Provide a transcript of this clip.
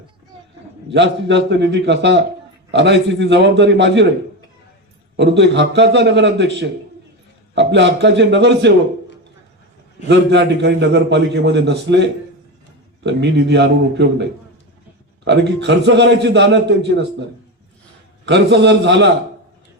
जास्तीत जास्त निधी कसा आणायची ती जबाबदारी माझी राहील. परंतु एक हक्काचा नगराध्यक्ष, आपल्या हक्काचे नगरसेवक जर त्या ठिकाणी नगरपालिकेमध्ये नसले तर मी निधी आणून उपयोग नाही, कारण की खर्च करायची दानत त्यांची नसणार. खर्च जर झाला.